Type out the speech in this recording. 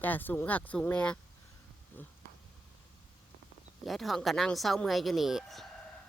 จ้ะ สูงคักสูงแน่ ยายทองก็นั่งเซาเมื่อยอยู่นี่